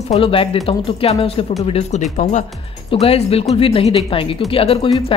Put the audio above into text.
Follow back देता हूं तो क्या मैं उसके फोटो वीडियोस को देख पाऊंगा? तो गाइज बिल्कुल भी नहीं देख पाएंगे, क्योंकि अगर कोई भी